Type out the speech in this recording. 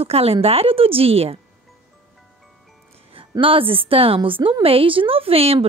O calendário do dia. Nós estamos no mês de novembro.